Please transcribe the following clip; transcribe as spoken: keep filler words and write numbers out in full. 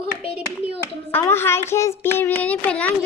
Haberi biliyordum zaten. Ama herkes birbirini falan.